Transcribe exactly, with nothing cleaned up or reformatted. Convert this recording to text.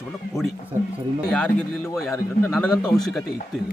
ಕೊಡಿ. ಯಾರಿಗಿರ್ಲಿಲ್ವೋ ಯಾರಿಗಿರಲಿಲ್ಲ, ನನಗಂತೂ ಅವಶ್ಯಕತೆ ಇತ್ತು ಇದು.